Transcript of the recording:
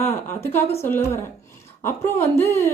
அதுக்காக சொல்ல வரேன். அப்புறம் வந்து